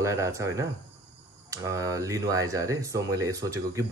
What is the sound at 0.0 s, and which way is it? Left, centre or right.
Speech, centre.